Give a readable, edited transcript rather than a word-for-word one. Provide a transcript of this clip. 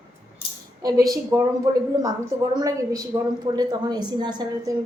বেশি গরম পড়লে এগুলো মাখলে তো গরম লাগে, বেশি গরম পড়লে তখন এসি না ছাড়লে তো আমি।